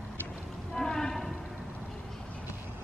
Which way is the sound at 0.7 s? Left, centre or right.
Centre.